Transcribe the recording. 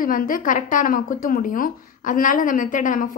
வந்து கரெக்டாக நம்ம குத்த முடியும். அதனால அந்த மெத்தடை நம்ம